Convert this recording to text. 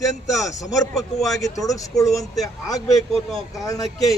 ಅತ್ಯಂತ ಸಮರ್ಪಕವಾಗಿ ತೊಡಗಿಸಿಕೊಳ್ಳುವಂತೆ ಆಗಬೇಕು ಅನ್ನೋ ಕಾರಣಕ್ಕೆ.